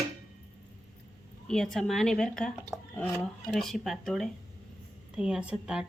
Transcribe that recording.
याचा मान आहे बरं का, रशी पातोडे. तर हे असं ताट.